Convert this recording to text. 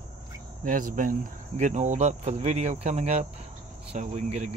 This has been getting oiled up for the video coming up, so we can get a